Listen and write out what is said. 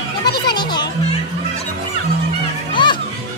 You put this one in here. Ah!